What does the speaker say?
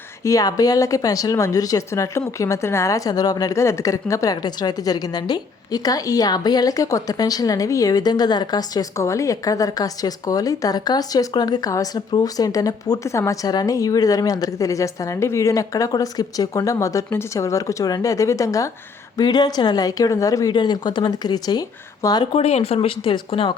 ఈ 50 ఏళ్లకే పెన్షన్లు మంజూరు చేస్తున్నట్లు ముఖ్యమంత్రి నారా చంద్రబాబు నాయుడు గారు అధికారికంగా ప్రకటించడం అయితే జరిగిందండి. ఇక ఈ 50 ఏళ్లకే కొత్త పెన్షన్లు అనేవి ఏ విధంగా దరఖాస్తు చేసుకోవాలి, ఎక్కడ దరఖాస్తు చేసుకోవాలి, దరఖాస్తు చేసుకోవడానికి కావాల్సిన ప్రూఫ్స్ ఏంటనే పూర్తి సమాచారాన్ని ఈ వీడియో ద్వారా మీ అందరికీ తెలియజేస్తానండి. వీడియోని ఎక్కడా కూడా స్కిప్ చేయకుండా మొదటి నుంచి చివరి వరకు చూడండి. అదేవిధంగా వీడియోని చిన్న లైక్ ఇవ్వడం ద్వారా వీడియోని ఇంకొంతమందికి రీచ్ అయ్యి వారు కూడా ఈ ఇన్ఫర్మేషన్ తెలుసుకునే అవకాశం.